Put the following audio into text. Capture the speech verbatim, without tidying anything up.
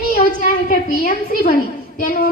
યોજના હેઠળ પીએમશ્રી બની. તેનું.